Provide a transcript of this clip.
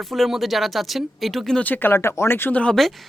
ফুলের মধ্যে যারা চাচ্ছেন, এটাও কিন্তু হচ্ছে কালারটা অনেক সুন্দর হবে।